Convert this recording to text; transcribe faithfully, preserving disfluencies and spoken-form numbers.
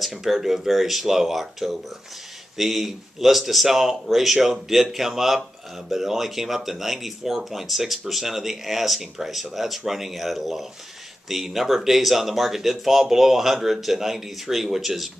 Compared to a very slow October. The list to sell ratio did come up, uh, but it only came up to ninety-four point six percent of the asking price, so that's running at a low. The number of days on the market did fall below a hundred to ninety-three, which is